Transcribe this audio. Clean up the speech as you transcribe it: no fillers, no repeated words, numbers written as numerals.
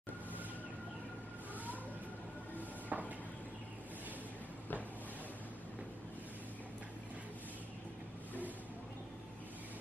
(no speech)